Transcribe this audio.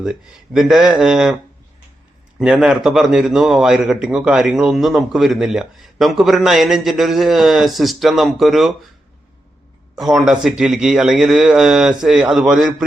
ഇതിന്റെ ഞാൻ നേരത്തെ പറഞ്ഞിരുന്നു, വയർ കട്ടിങ്ങോ കാര്യങ്ങളോ ഒന്നും നമുക്ക് വരുന്നില്ല. നമുക്കിപ്പോൾ ഒരു 9 ഇഞ്ചിന്റെ ഒരു സിസ്റ്റം നമുക്കൊരു ഹോണ്ട സിറ്റിയിലേക്ക് അല്ലെങ്കിൽ അതുപോലെ ഒരു